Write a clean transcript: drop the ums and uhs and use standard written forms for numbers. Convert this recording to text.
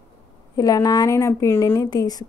ఇలా నానిన పిండిని తీసు.